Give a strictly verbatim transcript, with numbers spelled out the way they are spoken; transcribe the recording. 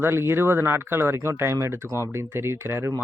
முதல் இருபது நாட்கள் வரைக்கும் டைம் எடுத்துக்கும் அப்படின்னு தெரிவிக்கிறாரு.